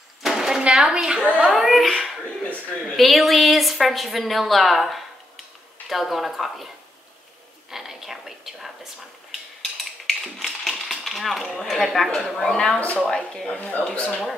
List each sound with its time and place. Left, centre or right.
0.2 s a sound: centre
1.4 s a woman's voice: centre
3.0 s a woman's voice: centre
7.7 s a woman's voice: centre
10.0 s a sound: centre
12.2 s a woman's voice: centre
12.4 s speech: centre
13.6 s speech: left